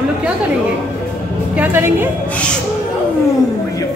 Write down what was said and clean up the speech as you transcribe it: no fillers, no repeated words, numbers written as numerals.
हम लोग क्या करेंगे, क्या करेंगे?